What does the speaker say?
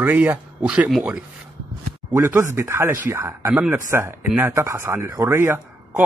وشيء مقرف. ولتثبت حلا شيحة أمام نفسها إنها تبحث عن الحرية،